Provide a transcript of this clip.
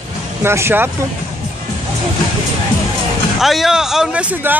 Na chapa. Aí a universidade.